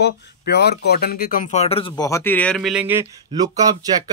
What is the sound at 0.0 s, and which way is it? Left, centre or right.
Speech, left.